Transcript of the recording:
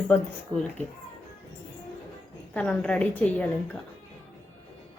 పొద్దు స్కూల్కి తనని రెడీ చెయ్యాలి ఇంకా.